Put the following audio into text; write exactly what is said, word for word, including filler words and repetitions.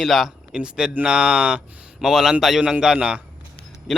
Nila, instead na mawalan tayo ng gana.